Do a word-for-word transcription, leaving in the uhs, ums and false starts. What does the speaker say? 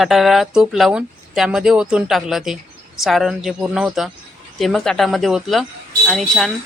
ताटाला तूप लावून त्यामध्ये ओतून टाकलं. ते सारण जे पूर्ण होतं ते मग ताटामध्ये ओतलं आणि छान.